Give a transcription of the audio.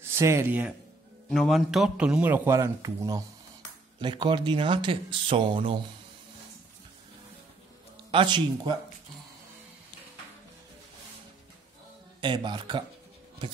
Serie 98 numero 41. Le coordinate sono A5 e barca.